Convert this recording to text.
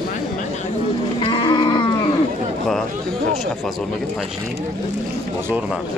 Буқа 7000 мега, 5,5 бозор нарх.